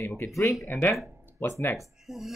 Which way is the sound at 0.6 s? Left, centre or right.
Left.